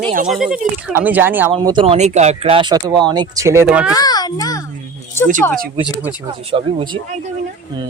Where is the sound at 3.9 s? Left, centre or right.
Centre.